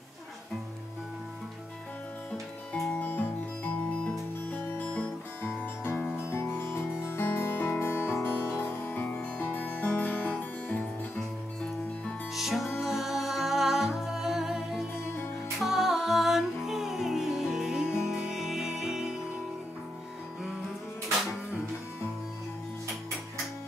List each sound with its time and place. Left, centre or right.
2.7 s music: centre
5.4 s music: left
12.4 s music: centre